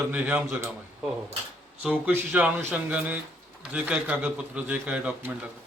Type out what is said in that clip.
करणे हे आमचं काम आहे. हो हो हो. चौकशीच्या अनुषंगाने जे काही कागदपत्र, जे काही डॉक्युमेंट लागतात.